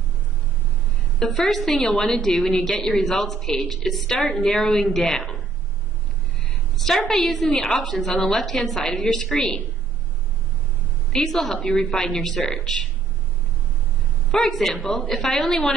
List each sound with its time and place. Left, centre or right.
1.3 s a woman's voice: centre
4.2 s a woman's voice: left
6.8 s a woman's voice: centre
11.1 s a woman's voice: centre
11.6 s a woman's voice: left
11.9 s a woman's voice: centre
14.4 s a woman's voice: centre
14.8 s a woman's voice: left
15.0 s a woman's voice: centre